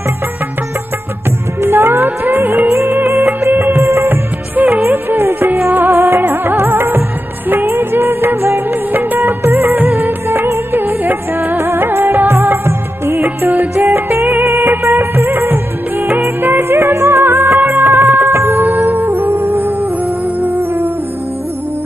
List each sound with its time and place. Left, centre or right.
1.6 s music: right
3.9 s music of bollywood: right
13.2 s music: right
14.8 s music of bollywood: right
20.3 s music: right